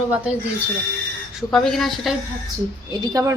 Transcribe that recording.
বাতাস দিয়েছিল, শুকাবে কিনা সেটাই ভাবছি। এদিকে আবার।